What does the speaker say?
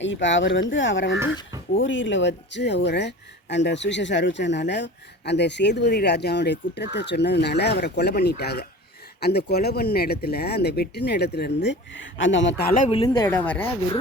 இப்போ அவர் வந்து அவரை வந்து ஓரியூரில் வச்சு அவரை அந்த சுவிசேஷம் அறிவிச்சதுனால, அந்த சேதுபதி ராஜாவுடைய குற்றத்தை சொன்னதுனால அவரை கொலை பண்ணிட்டாங்க. அந்த கொலை பண்ண இடத்துல, அந்த வெட்டின இடத்துலேருந்து அந்த அவன் தலை விழுந்த இடம் வர வெறும்.